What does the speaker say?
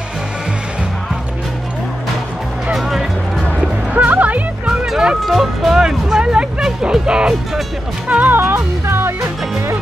How are you so relaxed? That was so fun! My legs are shaking! Oh, 唔得，我要去食嘢。